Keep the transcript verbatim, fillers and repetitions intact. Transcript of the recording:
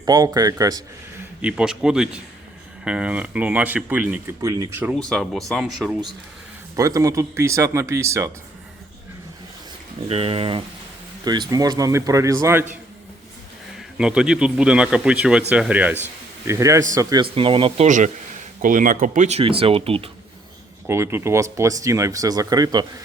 Палка якась і пошкодить е, ну, наші пильники, пильник шруса або сам шрус. Поэтому тут п'ятдесят на п'ятдесят. Е, то есть можна не прорізати, но тоді тут буде накопичуватися грязь. І грязь, соответственно, вона теж, коли накопичується отут, коли тут у вас пластина і все закрито,